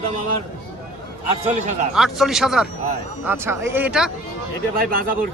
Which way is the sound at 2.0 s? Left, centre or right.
Centre.